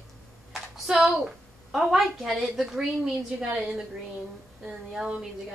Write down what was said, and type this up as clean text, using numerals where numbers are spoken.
So, oh, I get it. The green means you got it in the green, and the yellow means you got